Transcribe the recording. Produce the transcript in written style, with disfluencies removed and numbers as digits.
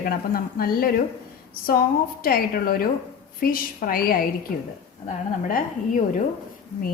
അപ്പം നല്ലൊരു സോഫ്റ്റ് ആയിട്ടുള്ളൊരു ഫിഷ് ഫ്രൈ ആയിരിക്കും ഇത്. അതാണ് നമ്മുടെ ഈ ഒരു മീൻ.